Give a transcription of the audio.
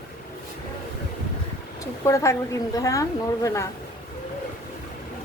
চুপ করে থাকবে কিন্তু, হ্যাঁ, নড়বে না।